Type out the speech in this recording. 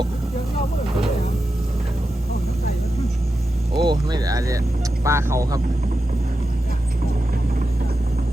โอ้ไม่ได้เนี่ยปลาเขาครับ